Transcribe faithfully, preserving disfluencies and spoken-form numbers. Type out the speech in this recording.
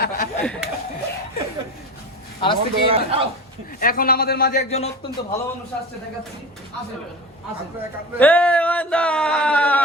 আর আজকে কি এখন আমাদের মাঝে একজন অত্যন্ত ভালো মানুষ আসছে, দেখাচ্ছি। আসেন আসেন। এই ওয়ান্দা।